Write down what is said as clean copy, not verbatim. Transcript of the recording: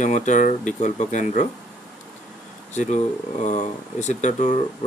ক্ষমতাৰ বিকল্প কেন্দ্ৰ, যিটো এই চিত্ৰটোৰ।